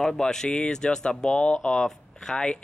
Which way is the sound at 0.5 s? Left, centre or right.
Left.